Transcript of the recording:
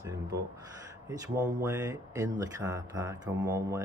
But it's one way in the car park and one way.